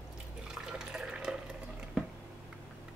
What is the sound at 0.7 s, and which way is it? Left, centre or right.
Water, centre.